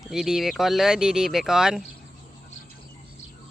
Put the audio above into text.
ดีๆ ไปก่อนเลย ดีๆ ไปก่อน